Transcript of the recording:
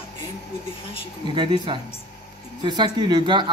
Regardez ça. C'est ça que le gars.